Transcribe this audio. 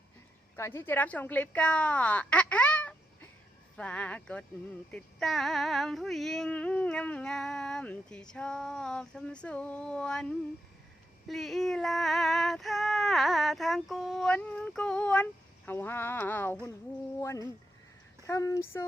ก่อนที่จะรับชมคลิปก็ ฝากกดติดตามผู้หญิงงามๆที่ชอบทำสวน ลีลาท่าทางกวนกวนเฮาฮาวหวนหวน ทำส